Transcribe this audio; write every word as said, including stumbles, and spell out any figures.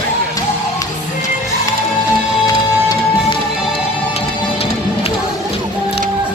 (no speech)